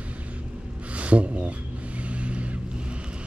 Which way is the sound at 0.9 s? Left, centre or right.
Right.